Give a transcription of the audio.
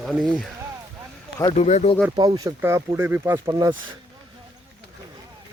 आणि हा धुम्या डोंगर पाहू शकता, पुढे बी 50-50.